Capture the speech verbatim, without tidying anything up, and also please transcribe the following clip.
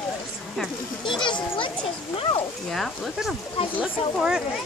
Here. He just licked his mouth. Yeah, look at him. He's looking for it.